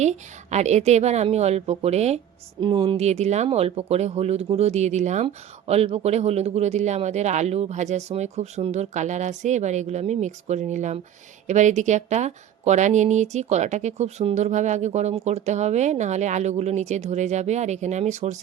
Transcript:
আর এতে এবার আমি অল্প করে নুন দিয়ে দিলাম, অল্প করে হলুদ গুঁড়ো দিয়ে দিলাম। অল্প করে হলুদ গুঁড়ো দিলে আমাদের আলু ভাজার সময় খুব সুন্দর কালার আসে। এবার এগুলো আমি মিক্স করে নিলাম। এবার এদিকে একটা কড়া নিয়ে নিয়েছি। কড়াটাকে খুব সুন্দরভাবে আগে গরম করতে হবে, নাহলে আলুগুলো নিচে ধরে যাবে। আর এখানে আমি সর্ষে